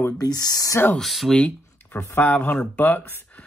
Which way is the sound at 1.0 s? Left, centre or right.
Centre.